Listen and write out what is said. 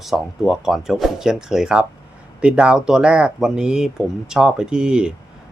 2 ตัวก่อนชกอีกเช่นเคยครับ ติดดาวตัวแรกวันนี้ผมชอบไปที่